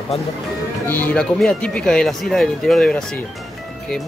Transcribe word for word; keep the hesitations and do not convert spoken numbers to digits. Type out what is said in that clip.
Y la comida típica de las islas del interior de Brasil, que